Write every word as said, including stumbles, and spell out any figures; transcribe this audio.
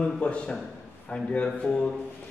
Question, and therefore.